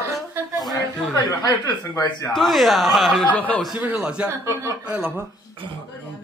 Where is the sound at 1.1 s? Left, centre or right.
Left.